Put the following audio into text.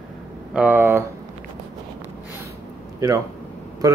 You know, put